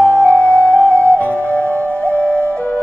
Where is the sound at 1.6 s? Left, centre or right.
Right.